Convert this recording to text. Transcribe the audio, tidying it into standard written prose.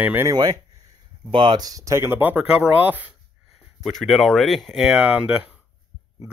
Anyway, but taking the bumper cover off, which we did already, and